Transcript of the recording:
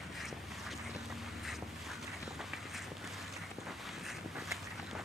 (no speech)